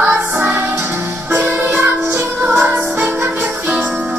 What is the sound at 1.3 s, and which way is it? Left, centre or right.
Music, right.